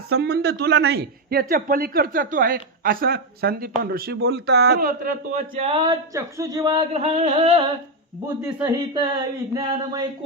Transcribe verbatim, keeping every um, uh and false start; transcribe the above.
संबंध तुला नाही, याच्या पलीकडचा तो आहे, असं संदीपन ऋषी बोलतात. श्रोत्र त्वचा चक्षु जीवाग्रहण बुद्धी सहित विज्ञानमय.